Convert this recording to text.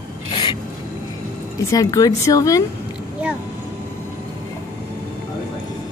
Is that good, Sylvan? Yeah.